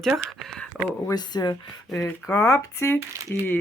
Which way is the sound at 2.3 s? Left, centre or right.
Left.